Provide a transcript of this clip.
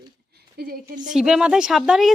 শিবের মাথায় সাপ দাঁড়িয়ে।